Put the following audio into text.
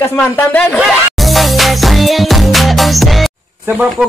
Bekas mantan den. Sabarapo